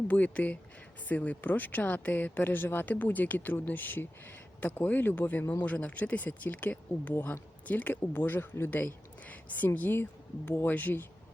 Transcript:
Любити, сили прощати, переживати будь-які труднощі. Такої любові ми можемо навчитися тільки у Бога, тільки у Божих людей, в сім'ї Божій.